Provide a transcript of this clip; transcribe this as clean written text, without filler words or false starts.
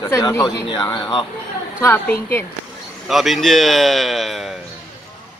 食透心凉的吼。剉冰店。剉冰店。